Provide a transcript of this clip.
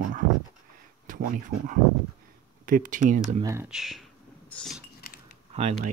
24, 15 is a match. Let's highlight.